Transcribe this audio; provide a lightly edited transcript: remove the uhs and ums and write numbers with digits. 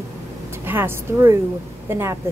To pass through the Naphtha.